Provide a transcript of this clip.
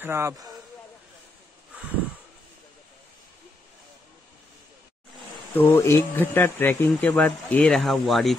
खराब। तो 1 घंटा ट्रैकिंग के बाद ये रहा वारी।